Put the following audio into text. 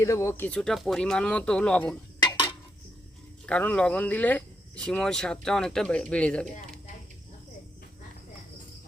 দেবো কিছুটা পরিমাণ মতো লবণ, কারণ লবণ দিলে সিময়ের স্বাদটা অনেকটা বেড়ে যাবে।